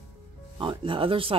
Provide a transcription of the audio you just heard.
On the other side.